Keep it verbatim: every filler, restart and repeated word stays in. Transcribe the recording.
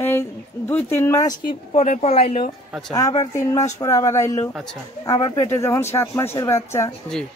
এই দুই তিন মাস কি পরে পলাইলো, আচ্ছা। আবার তিন মাস পরে আবার আইলো। আচ্ছা। আবার পেটে যখন সাত মাসের বাচ্চা, জি।